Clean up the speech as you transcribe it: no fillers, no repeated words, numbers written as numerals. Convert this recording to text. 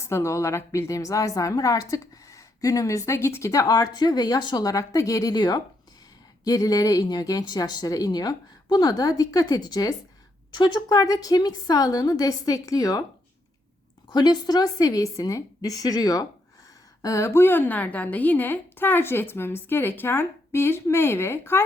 Hastalığı olarak bildiğimiz Alzheimer artık günümüzde gitgide artıyor ve yaş olarak da geriliyor. Gerilere iniyor, genç yaşlara iniyor. Buna da dikkat edeceğiz. Çocuklarda kemik sağlığını destekliyor. Kolesterol seviyesini düşürüyor. Bu yönlerden de yine tercih etmemiz gereken bir meyve. Kalp